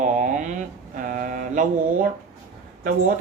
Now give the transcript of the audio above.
ของ ละโว ละโว